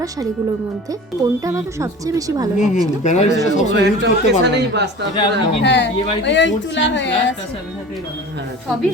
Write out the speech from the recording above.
শাড়িগুলোর মধ্যে কোনটা আমাকে সবচেয়ে বেশি ভালো লাগছিল? বেনারসিটা সবসময় ইউজ করতে পারবে না। এটা আপনি কিন্তু বিয়ে বাড়িতে ওই তোলা হয়ে পরছেন, plus তার সাথে সাথে সবই।